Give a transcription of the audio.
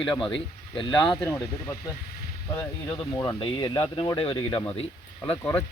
Kilo മതി എല്ലാത്തിനും കൂടി. ഇതൊരു 10-20 മൂടുണ്ട്. ഈ എല്ലാത്തിനും കൂടെ 1 കിലോ മതി. വളരെ കുറച്ച്.